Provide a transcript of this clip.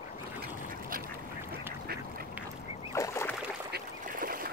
(no speech)